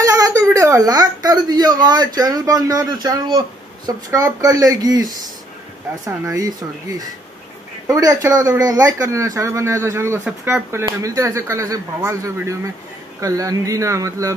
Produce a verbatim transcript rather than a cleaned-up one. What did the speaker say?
लगा तो video like कर दिएगा, चैनल पर ना तो चैनल को सब्सक्राइब कर लेगी, ऐसा नहीं सॉरी। तो वीडियो अच्छा लगा तो वीडियो लाइक कर लेना, चैनल पर नया तो चैनल को सब्सक्राइब कर लेना। मिलते हैं ऐसे कल ऐसे बवाल से वीडियो में। कल अनगिना मतलब।